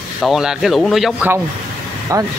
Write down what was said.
Toàn là cái lũ nó dốc không. Đó.